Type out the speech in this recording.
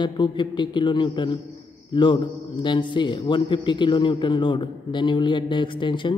250 kilonewton load, then say 150 kilonewton load, then you will get the extension.